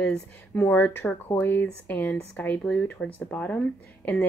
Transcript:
More turquoise and sky blue towards the bottom, and